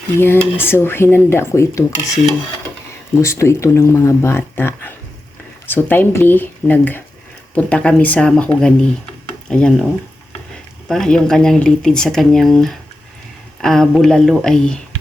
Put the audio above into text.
Ayan, so hinanda ko ito kasi gusto ito ng mga bata. So timely, nagpunta kami sa Mahogany. Ayan oh. Pa, yung kanyang litid sa kanyang bulalo ay.